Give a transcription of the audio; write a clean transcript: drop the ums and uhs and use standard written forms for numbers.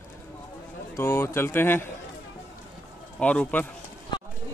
तो चलते हैं और ऊपर।